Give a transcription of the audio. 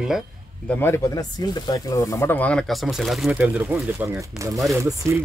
இல்லை, இந்த மாதிரி பார்த்தீங்கன்னா சீல்டு பேக்கிங்கில் ஒரு நம்மகிட்ட வாங்கின கஸ்டமர்ஸ் எல்லாத்துக்குமே தெரிஞ்சிருக்கும். இங்கே பாருங்கள், இந்த மாதிரி வந்து சீல்டு.